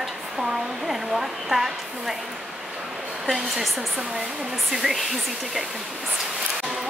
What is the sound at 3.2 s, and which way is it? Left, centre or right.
Speech, centre.